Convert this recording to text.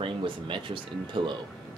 Frame with a mattress and pillow.